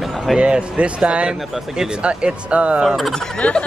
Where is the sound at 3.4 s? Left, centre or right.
Left.